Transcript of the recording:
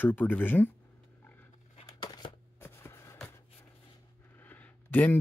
Trooper Division. Din.